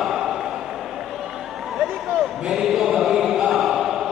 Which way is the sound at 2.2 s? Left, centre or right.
Centre.